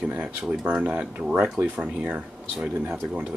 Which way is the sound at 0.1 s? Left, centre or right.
Right.